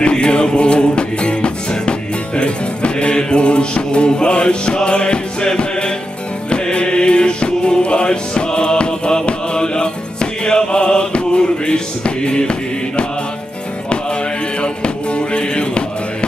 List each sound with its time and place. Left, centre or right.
0.0 s music: left
10.4 s chant: left
14.6 s music: left